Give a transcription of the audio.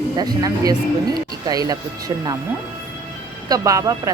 దర్శనం చేసుకుని ఇక ఇలా కూర్చున్నాము. ఇక బాబా.